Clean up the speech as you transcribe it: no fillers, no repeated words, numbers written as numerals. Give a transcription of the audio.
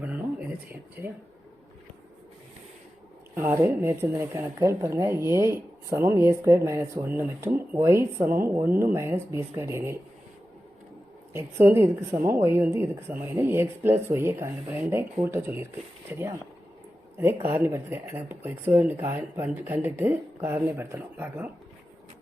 பண்ணணும், இதை செய்யணும். சரியா? 6 மேற்சிந்தனை கணக்குகள் பாருங்கள். ஏ சமம் ஏ ஸ்கொயர் மைனஸ் 1 மற்றும் ஒய் சமம் 1 minus B square எனில், எக்ஸ் வந்து இதுக்கு சமம், ஒய் வந்து இதுக்கு சமம் எனில் எக்ஸ் ப்ளஸ் ஒய்யை காணுங்க. இப்போ ரெண்டையும் கூட்ட சொல்லியிருக்கு. சரியா? அதே காரணிப்படுத்துக. அதை எக்ஸ் கண்டுட்டு காரணிப்படுத்தணும். பார்க்கலாம்.